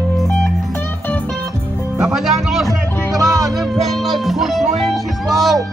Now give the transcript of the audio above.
Cap allà no, Set Viglà, anem fent, construint, sisplau.